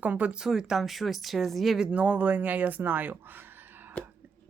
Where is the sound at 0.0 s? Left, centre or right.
Right.